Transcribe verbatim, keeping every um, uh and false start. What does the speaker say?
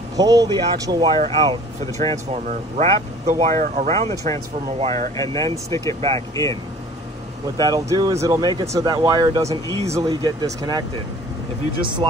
Pull the actual wire out for the transformer, wrap the wire around the transformer wire, and then stick it back in. What that'll do is it'll make it so that wire doesn't easily get disconnected. If you just slide